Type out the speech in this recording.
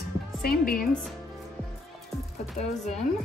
Same beans, put those in.